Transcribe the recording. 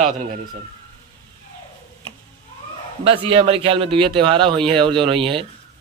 आवत घरे सब। बस ये हमारे ख्याल में दुइये त्योहार हुई है और जो नहीं है।